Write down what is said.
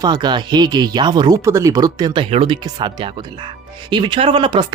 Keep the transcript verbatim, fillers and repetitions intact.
ಯಾವಾಗ, ಹೇಗೆ, ಯಾವ ರೂಪದಲ್ಲಿ ಬರುತ್ತೆ ಅಂತ ಹೇಳೋದಿಕ್ಕೆ ಸಾಧ್ಯ ಆಗೋದಿಲ್ಲ. ಈ ವಿಚಾರವನ್ನ ಪ್ರಸ್ತಾಪ.